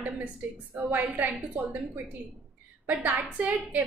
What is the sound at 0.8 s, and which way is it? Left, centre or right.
Speech, right.